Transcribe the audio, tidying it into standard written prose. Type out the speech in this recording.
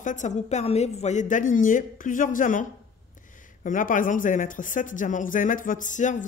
En fait, ça vous permet, vous voyez, d'aligner plusieurs diamants. Comme là, par exemple, vous allez mettre 7 diamants. Vous allez mettre votre cire, vous